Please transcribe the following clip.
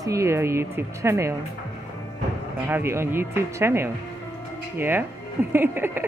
To your YouTube channel. You have your own YouTube channel. Yeah.